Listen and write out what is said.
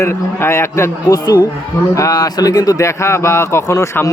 একটা কচু আসলে কিন্তু দেখা বা কখনো সামনে।